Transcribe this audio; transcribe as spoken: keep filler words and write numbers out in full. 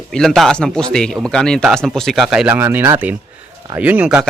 Ilang taas ng poste o magkano yung taas ng poste kakailanganin natin, uh, yun yung kaka